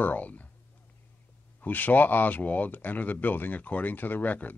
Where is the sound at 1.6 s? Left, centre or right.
Left.